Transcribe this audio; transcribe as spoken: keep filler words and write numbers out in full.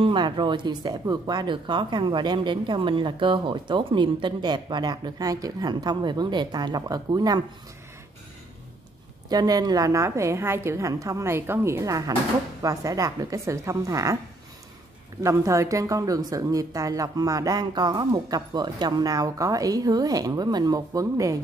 Mà rồi thì sẽ vượt qua được khó khăn và đem đến cho mình là cơ hội tốt, niềm tin đẹp và đạt được hai chữ hạnh thông về vấn đề tài lộc ở cuối năm. Cho nên là nói về hai chữ hạnh thông này có nghĩa là hạnh phúc và sẽ đạt được cái sự thông thả. Đồng thời trên con đường sự nghiệp tài lộc mà đang có một cặp vợ chồng nào có ý hứa hẹn với mình một vấn đề.